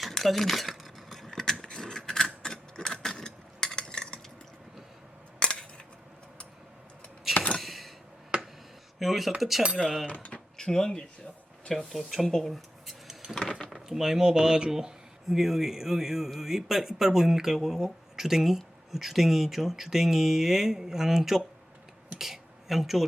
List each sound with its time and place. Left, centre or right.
0.0 s a sound: centre
1.9 s mechanisms: centre
5.4 s cutlery: left
7.5 s a sound: centre
9.0 s speech: centre
10.6 s speech: centre
13.3 s speech: left
13.8 s speech: centre
22.2 s a sound: centre